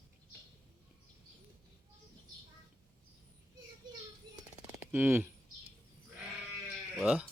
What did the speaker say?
Wah.